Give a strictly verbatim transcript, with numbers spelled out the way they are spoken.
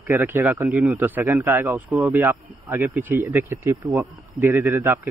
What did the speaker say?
के रखिएगा कंटिन्यू तो सेकंड का आएगा, उसको भी आप आगे पीछे देखिए टिप वो धीरे धीरे दाब के।